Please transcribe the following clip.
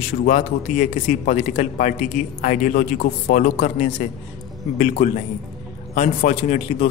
शुरुआत होती है किसी पॉलिटिकल पार्टी की आइडियोलॉजी को फॉलो करने से? बिल्कुल नहीं। अनफॉर्चुनेटली।